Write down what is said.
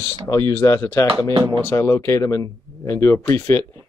I'll use that to tack them in once I locate them and do a pre-fit.